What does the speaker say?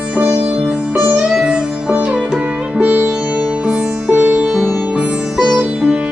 (no speech)